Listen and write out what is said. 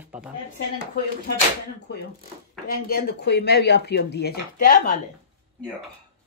Babam. Hep senin koyun, hep senin koyun. Ben kendi koyum ev yapıyorum diyecek, değil mi Ali? Ya.